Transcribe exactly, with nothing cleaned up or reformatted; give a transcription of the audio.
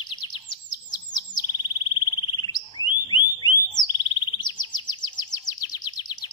(no speech)